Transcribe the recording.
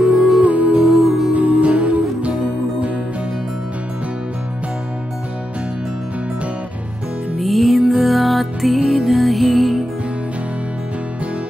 नींद आती नहीं।